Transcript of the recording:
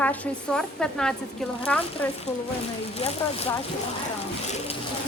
Перший сорт 15 кг, 3,5 євро за кілограм.